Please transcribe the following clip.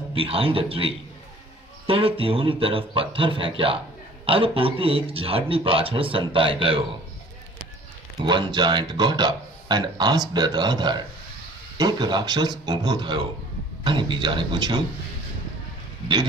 Behind a tree. તેણે તેઓની તરફ પથ્થર ફેંક્યા અને પોતે એક ઝાડની પાછળ સંતાઈ ગયો. One giant got up and asked the other. એક રાક્ષસ ઊભો થયો અને બીજાને પૂછ્યું, Did